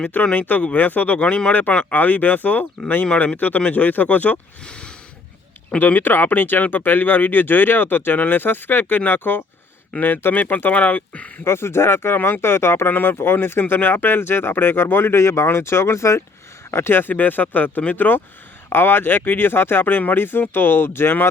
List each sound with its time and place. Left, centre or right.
0.0 s speech: left
4.6 s a sound: centre
5.8 s speech: left
11.4 s speech: left
16.7 s speech: left